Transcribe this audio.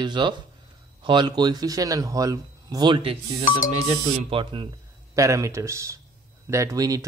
Of Hall coefficient and Hall voltage. These are the major two important parameters that we need to.